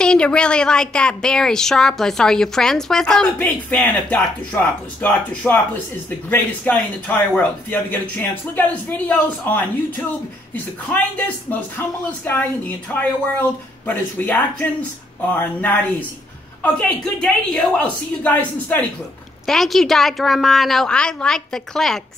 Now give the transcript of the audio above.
Seem to really like that Barry Sharpless. Are you friends with him? I'm a big fan of Dr. Sharpless. Dr. Sharpless is the greatest guy in the entire world. If you ever get a chance, look at his videos on YouTube. He's the kindest, most humblest guy in the entire world, but his reactions are not easy. Okay, good day to you. I'll see you guys in study group. Thank you, Dr. Romano. I like the clicks.